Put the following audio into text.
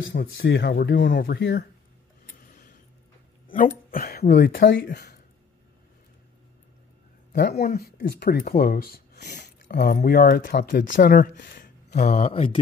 Let's see how we're doing over here. Nope, really tight. That one is pretty close. We are at top dead center. I